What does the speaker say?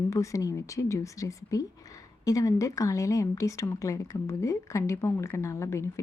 வெண்பூசணியை வச்சு juice recipe. இதை வந்து காலையில் எம்டி ஸ்டொமக்கில் எடுக்கும்போது கண்டிப்பாக உங்களுக்கு நல்ல பெனிஃபிட்.